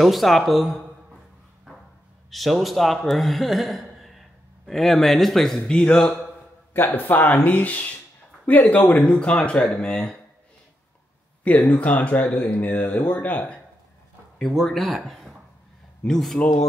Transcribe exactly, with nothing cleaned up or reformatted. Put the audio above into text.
Showstopper. Showstopper. Yeah, man, this place is beat up. Got the fire niche. We had to go with a new contractor, man. We had a new contractor, and uh, it worked out. It worked out. New floor.